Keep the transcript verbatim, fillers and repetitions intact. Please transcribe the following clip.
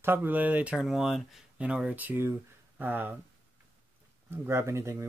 Tapu Lele turn one in order to uh, grab anything we